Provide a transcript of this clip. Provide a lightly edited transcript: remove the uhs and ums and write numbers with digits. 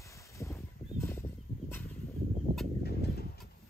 (no speech)